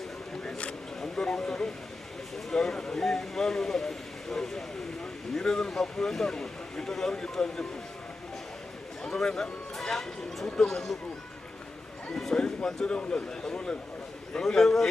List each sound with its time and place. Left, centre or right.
1.0 s speech: centre
9.0 s speech: centre
12.3 s speech: centre